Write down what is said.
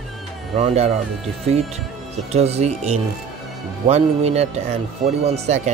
Ronda Rousey defeat Shotzi in 1 minute and 41 seconds.